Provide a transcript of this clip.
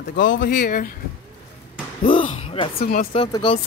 To go over here. Ooh, I got too much stuff to go to.